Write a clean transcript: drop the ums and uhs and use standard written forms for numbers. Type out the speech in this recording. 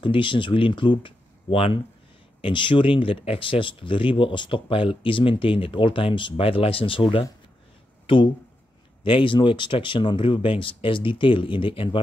Conditions will include 1. Ensuring that access to the river or stockpile is maintained at all times by the license holder. 2. There is no extraction on riverbanks as detailed in the